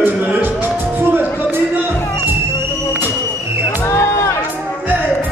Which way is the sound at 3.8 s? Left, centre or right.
Left.